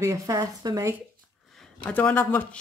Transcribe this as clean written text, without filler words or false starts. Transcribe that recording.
Be a first for me. I don't have much.